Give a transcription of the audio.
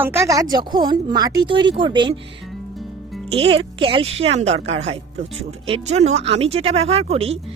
লঙ্কা গাছ যখন মাটি তৈরি করবেন, এর ক্যালসিয়াম দরকার হয় প্রচুর। এর জন্য আমি যেটা ব্যবহার করি,